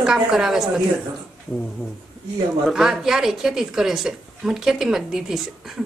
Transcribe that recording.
કામ કરાવે છે બધું. હા, ત્યારે ખેતી જ કરે છે. મને ખેતીમાં જ દીધી છે.